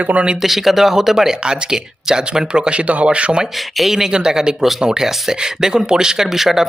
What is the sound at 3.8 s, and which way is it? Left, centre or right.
Speech, centre.